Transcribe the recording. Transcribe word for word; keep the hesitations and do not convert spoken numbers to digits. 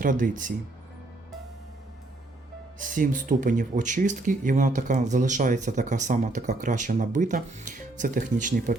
Традицій. Сім ступенів очистки, і вона така залишається така сама, така краще набита. Це технічний папір.